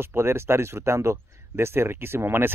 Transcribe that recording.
Poder estar disfrutando de este riquísimo amanecer.